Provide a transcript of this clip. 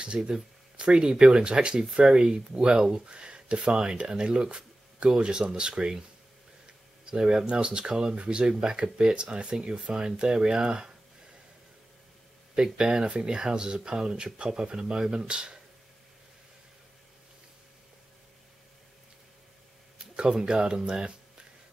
You can see the 3D buildings are actually very well defined and they look gorgeous on the screen. So there we have Nelson's Column. If we zoom back a bit, I think you'll find there we are. Big Ben. I think the Houses of Parliament should pop up in a moment. Covent Garden there.